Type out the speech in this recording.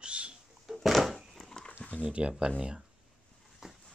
Ini dia bannya.